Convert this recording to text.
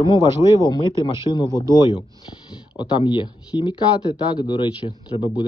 Чому важливо мити машину водою? Отам є хімікати, так, до речі, треба буде.